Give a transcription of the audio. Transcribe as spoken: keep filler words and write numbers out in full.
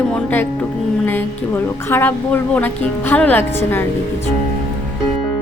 মনটা একটু মানে কি বলবো, খারাপ বলবো নাকি ভালো লাগছে না আর কি কিছু।